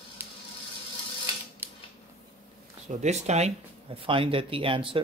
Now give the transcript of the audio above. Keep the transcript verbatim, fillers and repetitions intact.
So this time I find that the answer